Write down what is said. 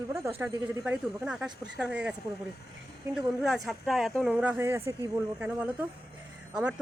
তুলবো না, 10টার দিকে যদি পারি তুলবো, কেন আকাশ পরিষ্কার হয়ে গেছে পুরোপুরি। কিন্তু বন্ধুরা ছাদটা এত নোংরা হয়ে গেছে কি বলবো, কেন বলো তো? আমার তো।